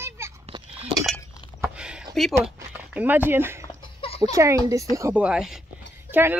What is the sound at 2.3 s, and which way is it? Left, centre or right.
Speech, centre.